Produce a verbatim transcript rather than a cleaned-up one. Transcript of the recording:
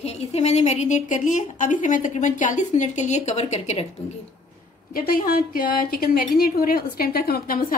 इसे मैंने मैरिनेट कर लिया। अब इसे मैं तकरीबन चालीस मिनट के लिए कवर करके रख दूंगी। जब तक यहाँ चिकन मैरिनेट हो रहे हैं उस टाइम तक हम अपना मसाला।